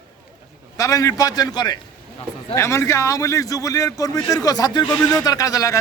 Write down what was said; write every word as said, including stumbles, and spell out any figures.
তারা নির্বাচন করে। এমনকি আওয়ামী লীগ, যুবলীগের কর্মীদের, ছাত্রের কর্মীদেরও তারা কাজে লাগায়।